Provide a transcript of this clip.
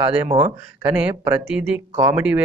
కాదేమో, కానీ ప్రతిదీ కామెడీ.